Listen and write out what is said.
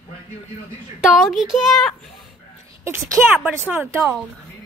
Doggy cat? It's a cat, but it's not a dog.